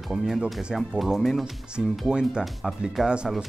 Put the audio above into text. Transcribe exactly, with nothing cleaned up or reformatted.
Recomiendo que sean por lo menos cincuenta aplicadas a los